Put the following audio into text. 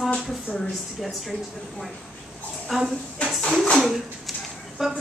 Prefers to get straight to the point. Excuse me, but